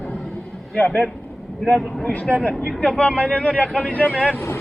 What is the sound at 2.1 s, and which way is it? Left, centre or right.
Speech, centre.